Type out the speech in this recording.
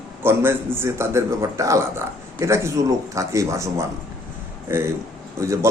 Convince নিচ্ছে, তাদের ব্যাপারটা আলাদা। এটা কিছু লোক থাকেই ভাসমান, এই ওই যে।